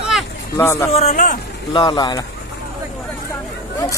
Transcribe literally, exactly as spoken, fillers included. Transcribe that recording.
ल ल ल ल ल।